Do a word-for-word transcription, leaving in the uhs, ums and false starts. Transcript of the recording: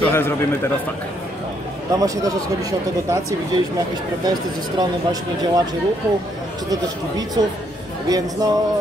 Trochę zrobimy teraz tak. Tam właśnie też rozchodzi się o te dotacje, widzieliśmy jakieś protesty ze strony właśnie działaczy ruchu, czy to też kibiców, więc no.